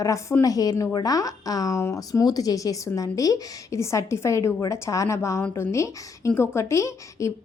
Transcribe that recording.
Rough ఉన్న హెయిర్ను కూడా smooth చేసేస్తుందండి. ఇది సర్టిఫైడ్ కూడా చాలా బాగుంటుంది. ఇంకొకటి ఈ.